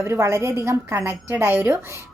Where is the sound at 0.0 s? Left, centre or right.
Right.